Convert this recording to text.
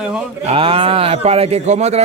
Ah, para que coma otra.